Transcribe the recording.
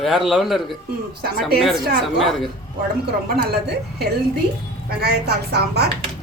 வேறு லெவலில் இருக்குது. செம்ம டேஸ்ட்டாக இருக்கும். செம்மையாக இருக்குது. உடம்புக்கு ரொம்ப நல்லது, ஹெல்தி வெங்காயத்தாள் சாம்பார்.